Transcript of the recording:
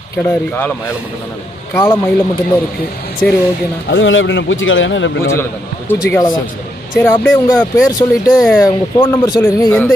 கிடாரி. காலை மயில மட்டும் தானே. காலை மயில மட்டும்தான் இருக்குது. சரி, ஓகேண்ணா. அதுவும் இல்லை எப்படின்னா பூச்சிக்காலையானா இல்லை? பூச்சிக்காலை தானே. பூச்சிக்காலை தான். சரி, அப்படியே உங்கள் பேர் சொல்லிவிட்டு உங்கள் ஃபோன் நம்பர் சொல்லிடுங்க. எந்த